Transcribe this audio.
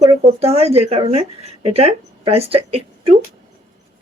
করে করতে হয়, যে কারণে এটার প্রাইসটা একটু।